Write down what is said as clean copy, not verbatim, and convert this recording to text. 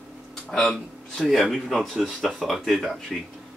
So yeah, moving on to the stuff that I did actually